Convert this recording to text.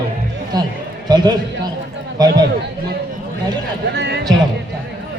चाल. चालतंय. चाल. Bye bye. मग गाडी. चला मग.